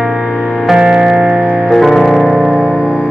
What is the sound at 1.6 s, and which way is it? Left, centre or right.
Music, centre.